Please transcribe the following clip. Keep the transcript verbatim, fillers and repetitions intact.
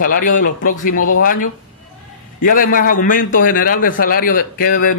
Salario de los próximos dos años y además aumento general de salario de, que de